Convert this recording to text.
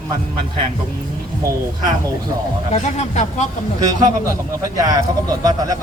มันแพงตรงโมค่าโมหล่อครับ เราต้องทำตามข้อกำหนด คือข้อกำหนดของเมืองพัทยาเขากำหนดว่าตอนแรก